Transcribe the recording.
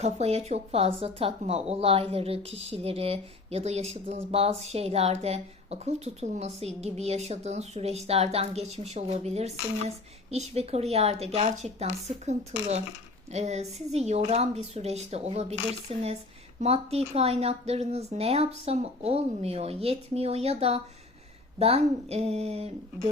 Kafaya çok fazla takma olayları, kişileri ya da yaşadığınız bazı şeylerde akıl tutulması gibi yaşadığınız süreçlerden geçmiş olabilirsiniz. İş ve kariyerde gerçekten sıkıntılı, sizi yoran bir süreçte olabilirsiniz. Maddi kaynaklarınız ne yapsam olmuyor, yetmiyor ya da ben